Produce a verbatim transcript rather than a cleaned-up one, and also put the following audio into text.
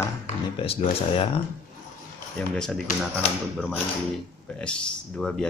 Ini P S dua saya yang biasa digunakan untuk bermain di P S dua biasa.